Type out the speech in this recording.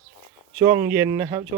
ช่วงเย็นนะครับ